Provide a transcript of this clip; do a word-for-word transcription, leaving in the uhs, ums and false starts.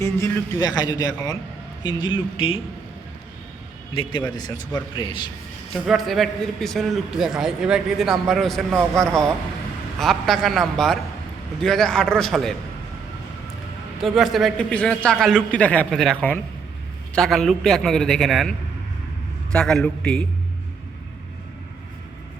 Engine লুকটি দেখায় যদি এখন, ইঞ্জিন লুকটি দেখতে পাচ্ছেন সুপার ফ্রেশ। তো ভিউয়ার্স, এবার একটি পিছনের লুকটি দেখায়। এবার একটি নাম্বার রয়েছে নওগাঁর হ, হাফ টাকা নাম্বার, দুই হাজার আঠারো সালের। তো ভিউয়ার্স, এবার একটি পিছনের চাকার লুকটি দেখায় আপনাদের এখন। চাকার লুকটি এক নজরে দেখে নেন, চাকার লুকটি।